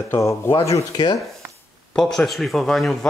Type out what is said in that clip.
To gładziutkie. Po przeszlifowaniu.